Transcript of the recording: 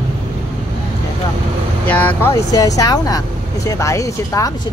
Đẹp không? Và có IC6 nè, IC7, IC8, IC.